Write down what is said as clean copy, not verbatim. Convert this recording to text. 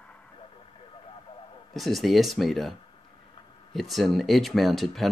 This is the S-meter. It's an edge-mounted panel.